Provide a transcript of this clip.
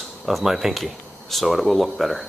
Of my pinky, so it will look better.